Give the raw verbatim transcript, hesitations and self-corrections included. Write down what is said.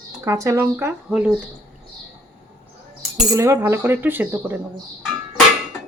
কাঁচা লঙ্কা, হলুদ, এগুলো এবার ভালো করে একটু সেদ্ধ করে নেব।